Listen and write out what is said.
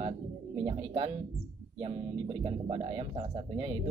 Minyak ikan yang diberikan kepada ayam salah satunya yaitu.